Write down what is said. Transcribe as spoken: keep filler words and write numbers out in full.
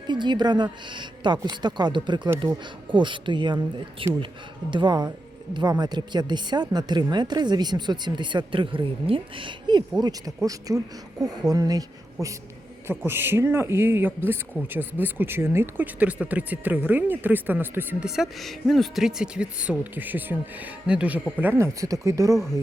Підібрана. Так, ось така, до прикладу, коштує тюль два, два метри п'ятдесят на три метри за вісімсот сімдесят три гривні. І поруч також тюль кухонний. Ось також щільно і як блискуча, з блискучою ниткою чотириста тридцять три гривні, триста на сто сімдесят, мінус тридцять відсотків. Щось він не дуже популярний, а це такий дорогий.